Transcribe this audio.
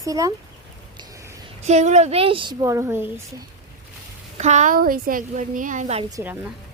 ছিলাম, সেগুলো বেশ বড় হয়ে গেছে, খাওয়াও হয়েছে একবার নিয়ে, আমি বাড়ি ছিলাম না।